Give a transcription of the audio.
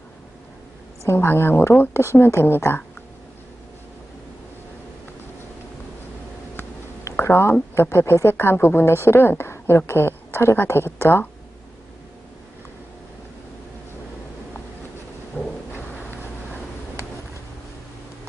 진행 방향으로 뜨시면 됩니다. 그럼 옆에 배색한 부분의 실은 이렇게 처리가 되겠죠.